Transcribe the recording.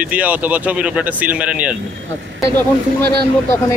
দিয়ে অথবা ছবির উপরে একটা সিল মেরে নিয়ে আসবেন। আচ্ছা, যখন সিল মেরে আনবো তখন।